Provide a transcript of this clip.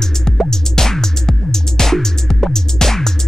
(no speech)